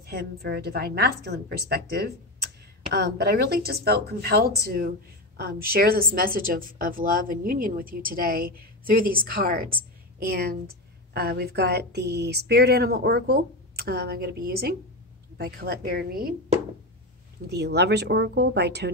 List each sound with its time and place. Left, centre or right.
0.0 s a woman's voice: right